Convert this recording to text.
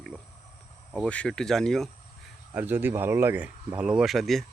অবশ্যই একটু জানিও, আর যদি ভালো লাগে ভালোবাসা দিয়ে।